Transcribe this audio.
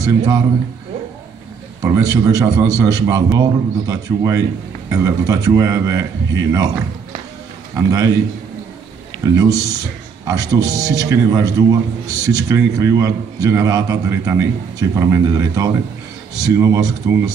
Arsimtarëve, përveç që do kisha thënë se është madhor, do ta quaj edhe hyjnor. Andaj lus ashtu siç keni vazhduar, siç keni krijuar gjenerata deri tani, që i përmendi drejtori, sidomos këtu në.